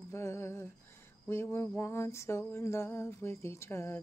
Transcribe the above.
We were once so in love with each other.